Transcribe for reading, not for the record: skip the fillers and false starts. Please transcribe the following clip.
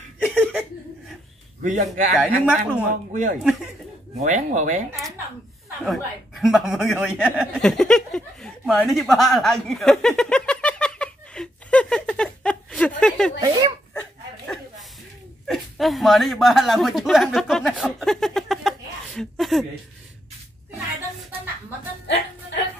Huy ăn chảy nước mắt luôn rồi. Huy ơi. Ngồi bén, ngồi bén. Anh bà mọi người nha. Mời nó ba lần rồi. Mời nó ba lần mà chú ăn được con nào. Cái này tên nằm mà tên.